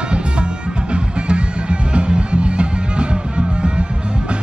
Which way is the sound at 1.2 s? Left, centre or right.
Right.